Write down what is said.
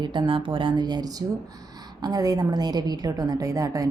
ഇട്ടെന്നാൽ പോരാന്ന് വിചാരിച്ചു. അങ്ങനെ ദേ നമ്മൾ നേരെ വീട്ടിലോട്ട് വന്നിട്ടോ. ഇതാട്ടോ.